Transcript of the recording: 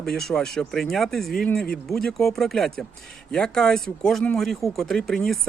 Єшуа, щоб прийняти звільнення від будь-якого прокляття. Я каюсь у кожному гріху, котрий приніс.